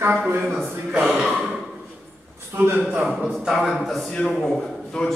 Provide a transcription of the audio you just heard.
Kako jedan slikar od studenta, od talenta sirovog dođe.